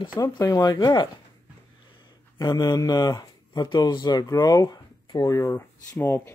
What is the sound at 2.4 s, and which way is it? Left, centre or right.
Speech, left.